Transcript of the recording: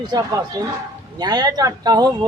दिवसापासून न्यायाचा टाहो.